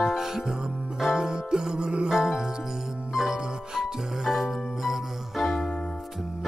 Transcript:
No matter, there will always be another day, no matter how often.